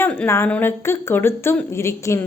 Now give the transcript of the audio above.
நான் உனக்கு கொடுத்தும் இருக்கின்றேன்.